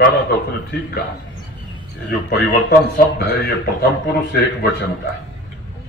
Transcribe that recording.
रहा था, उसने ठीक कहा, ये जो परिवर्तन शब्द है ये प्रथम पुरुष एक वचन का है।